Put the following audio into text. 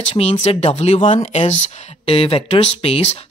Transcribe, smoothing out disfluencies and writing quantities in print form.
Which means that W1 is a vector space